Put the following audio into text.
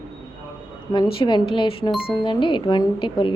మంచి వెంటిలేషన్ వస్తుందండి. ఎటువంటి పొల్యూషన్.